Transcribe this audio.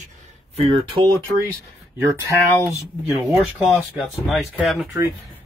For your toiletries, your towels, you know, washcloths, got some nice cabinetry.